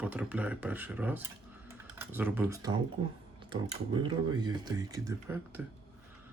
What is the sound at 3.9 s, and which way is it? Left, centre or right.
Speech, centre.